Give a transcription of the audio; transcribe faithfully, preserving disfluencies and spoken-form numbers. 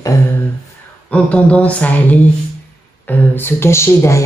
euh, ont tendance à aller euh, se cacher derrière.